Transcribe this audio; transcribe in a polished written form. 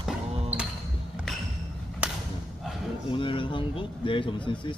오늘은 한국, 내일 점심 스위스.